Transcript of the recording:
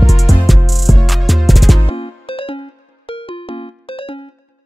(no speech)